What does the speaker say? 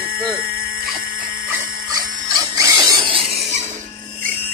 Feu.